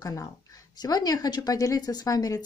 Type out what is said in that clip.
Канал. Сегодня я хочу поделиться с вами